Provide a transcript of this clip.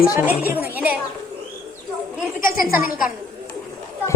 എന്റെ ബ്യൂട്ടിഫിക്കൽ സെൻസ് ആണ് നിങ്ങൾ കാണുന്നത്.